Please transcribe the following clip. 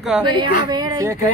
Ve a ver. Sí, es que